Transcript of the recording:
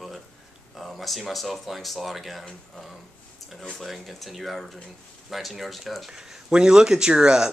But I see myself playing slot again, and hopefully I can continue averaging 19 yards a catch. When you look at your